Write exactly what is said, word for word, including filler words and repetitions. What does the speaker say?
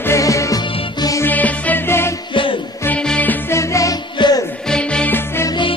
¿Quién es el rey? ¿Quién? ¿Quién es el rey? ¿Quién? ¿Quién es el rey?